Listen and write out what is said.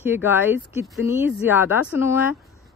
देखिए गाइस कितनी ज्यादा स्नो है।